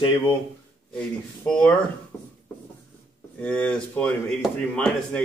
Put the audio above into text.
Table 84 is polonium 83 minus.